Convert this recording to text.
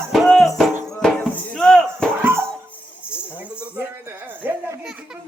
ఏంది సింగులు?